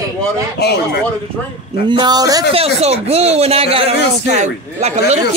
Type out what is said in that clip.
Water to drink. No, that felt so good when I got on. I was like a little